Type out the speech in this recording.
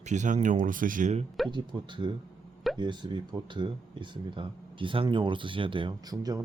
비상용으로 쓰실 PD 포트, USB 포트 있습니다. 비상용으로 쓰셔야 돼요. 충전은.